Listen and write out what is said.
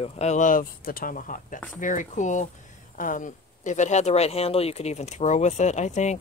I love the tomahawk. That's very cool. If it had the right handle, you could even throw with it, I think.